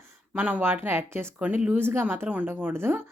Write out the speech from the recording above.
మనం water add చేసుకోండి. లూజ్గా మాత్రం ఉండకూడదు.